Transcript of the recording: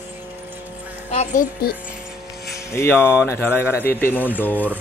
Kayak titik. Iya, nek darah karek titik mundur.